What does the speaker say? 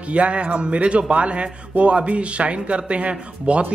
किया है। मेरे जो बाल हैं वो अभी शाइन करते हैं, बहुत ही।